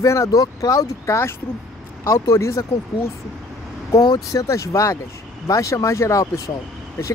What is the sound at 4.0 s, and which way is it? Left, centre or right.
Speech, left.